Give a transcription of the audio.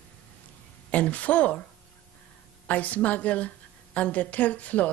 And 4, I smuggle on the third floor.